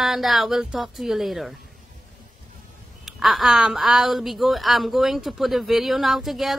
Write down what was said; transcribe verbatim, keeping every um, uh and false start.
And uh, we'll talk to you later. Uh, um, I will be go. I'm going to put the video now together.